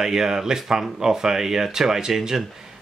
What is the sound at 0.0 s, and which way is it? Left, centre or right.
Speech, centre.